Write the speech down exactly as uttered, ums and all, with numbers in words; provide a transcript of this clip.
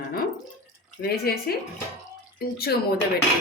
వేసేసి కొంచెం మూత పెట్టి.